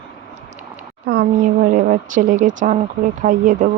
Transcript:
আমি এবার ছেলেকে চান করে খাইয়ে দেবো।